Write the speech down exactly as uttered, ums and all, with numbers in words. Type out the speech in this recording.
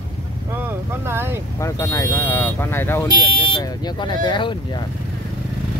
Ừ, con này. Con con này con, con này ra huấn luyện nên về, nhưng con này bé hơn nhỉ.